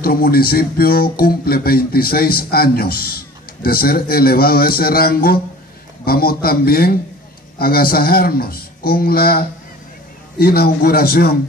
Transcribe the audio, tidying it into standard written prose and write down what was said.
Nuestro municipio cumple 26 años de ser elevado a ese rango. Vamos también a agasajarnos con la inauguración.